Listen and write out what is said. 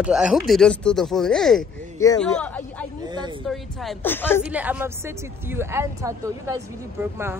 I hope they don't steal the phone. Hey, yeah. Yo, I need that story time. Ozile, I'm upset with you and Tato. You guys really broke my